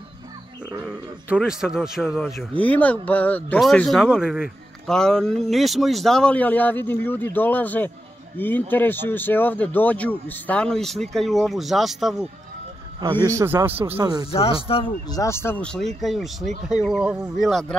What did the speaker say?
Turista doće da dođu. Ima, pa, Jeste izdavali vi? Pa nismo izdavali, ali ja vidim ljudi dolaze i interesuju se ovde, dođu, stanu i slikaju ovu zastavu. A vi ste zastavu stavili tu, da? Zastavu slikaju, slikaju ovu Vila.